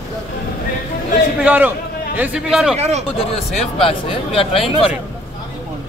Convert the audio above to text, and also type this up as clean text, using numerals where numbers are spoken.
ACP గారు, ACP గారు, there is safe passage, we are trying for it.